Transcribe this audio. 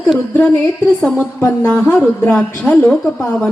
ರುದ್ರನೇತ್ರ ಸಮುತ್ಪನ್ನಾಹ ರುದ್ರಾಕ್ಷ ಲೋಕಪಾವನ.